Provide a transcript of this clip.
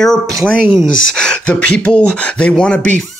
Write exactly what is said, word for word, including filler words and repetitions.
Airplanes. The people, they want to be